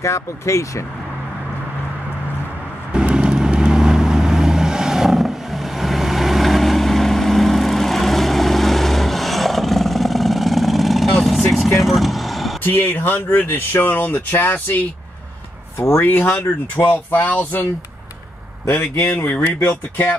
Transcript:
Application. 2006 Kenworth T800 is shown on the chassis, 312,000. Then again, we rebuilt the cat.